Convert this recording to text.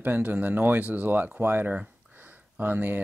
And the noise is a lot quieter on the